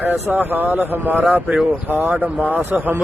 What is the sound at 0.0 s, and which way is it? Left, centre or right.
Speech, right.